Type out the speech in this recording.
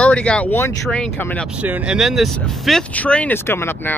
Already got one train coming up soon, and then this fifth train is coming up now.